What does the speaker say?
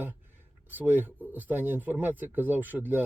своїх останньої інформації казав, що для